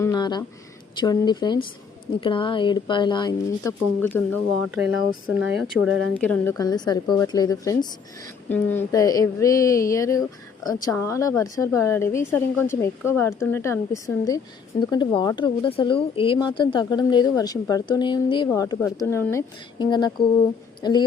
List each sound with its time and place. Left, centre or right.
0.0 s a sound: centre
0.9 s speech: centre
5.3 s speech: centre
6.1 s speech: centre